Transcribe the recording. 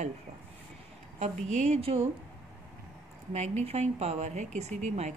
Alpha. अब ये जो मैग्नीफाइंग पावर है किसी भी।